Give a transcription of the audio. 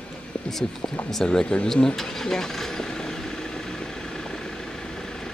It's a record, isn't it? Yeah.